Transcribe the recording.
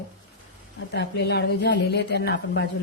आता आपले लाडू झालेले, त्यांना आपण बाजूला.